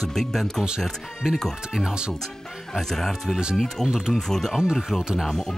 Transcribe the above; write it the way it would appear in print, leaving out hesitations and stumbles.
Big Band concert binnenkort in Hasselt. Uiteraard willen ze niet onderdoen voor de andere grote namen op